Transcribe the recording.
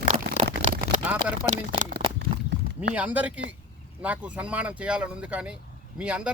నా తరపున నుంచి మీ అందరికీ నాకు సన్మానం చేయాలని ఉంది, కానీ మీ అందరి.